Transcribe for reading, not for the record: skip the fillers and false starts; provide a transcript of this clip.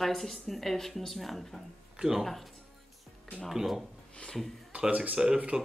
30.11. müssen wir anfangen. Genau. Nachts. Genau. Genau. Vom 30.11.